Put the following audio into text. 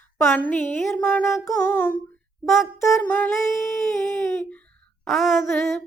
பன்னீர் மணக்கும் பக்தர் மலை அது.